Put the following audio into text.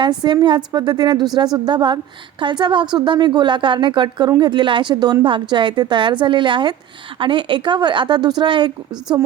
Same ह्याच पद्धतीने दुसरासुद्धा भाग, खालचा भागसुद्धा मी गोलाकारने कट करून घेतलेला आहे. असे दोन भाग जे आहेत ते तयार झालेले आहेत. आणि एकावर आता दुसरा एक समोर.